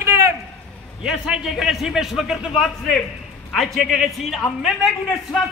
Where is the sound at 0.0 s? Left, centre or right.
Right.